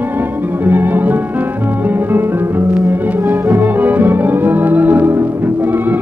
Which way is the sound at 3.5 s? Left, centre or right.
Right.